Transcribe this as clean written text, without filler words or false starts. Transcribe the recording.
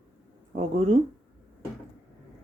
অগরু।